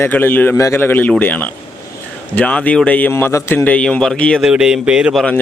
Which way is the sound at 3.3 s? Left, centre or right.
Left.